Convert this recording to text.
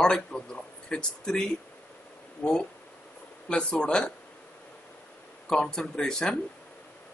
Product வந்துடும். H3O பிளஸோட concentration.